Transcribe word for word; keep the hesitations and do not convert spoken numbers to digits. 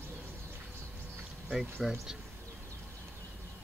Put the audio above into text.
Like that.